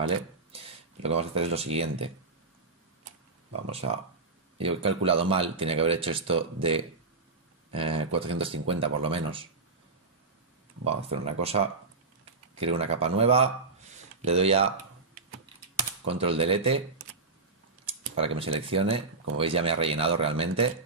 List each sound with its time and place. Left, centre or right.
1.0 s speech: centre
4.6 s speech: centre
11.0 s speech: centre
16.1 s speech: centre
17.8 s speech: centre